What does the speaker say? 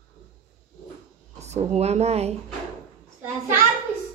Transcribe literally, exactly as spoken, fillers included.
So who am I? Starfish.